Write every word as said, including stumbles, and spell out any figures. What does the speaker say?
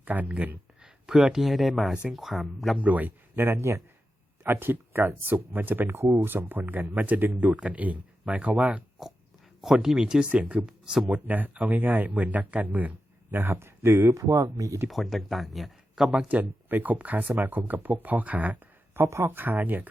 การเงิน เพื่อที่ให้ได้มาซึ่งความร่ำรวย ดังนั้นเนี่ย อาทิตย์กับศุกร์มันจะเป็นคู่สมพลกัน มันจะดึงดูดกันเอง หมายความว่า คนที่มีชื่อเสียงคือสมมตินะ เอาง่ายๆ เหมือนนักการเมืองนะครับ หรือพวกมีอิทธิพลต่างๆเนี่ย ก็มักจะไปคบค้าสมาคมกับพวกพ่อค้า เพราะพ่อค้าเนี่ย